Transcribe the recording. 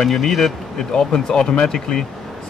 When you need it, it opens automatically.